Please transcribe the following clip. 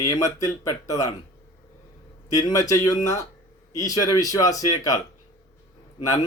നിയമത്തിൽപ്പെട്ടതാണ്. തിന്മ ചെയ്യുന്ന ഈശ്വരവിശ്വാസിയേക്കാൾ നന്മ.